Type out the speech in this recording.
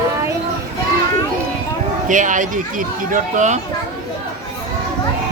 KID, kid. Kid অর্থ?